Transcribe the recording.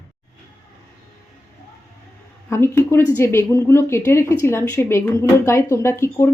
আমি কি করেছি, যে বেগুনগুলো কেটে রেখেছিলাম সেই বেগুনগুলোর গায়ে তোমরা কি করবে।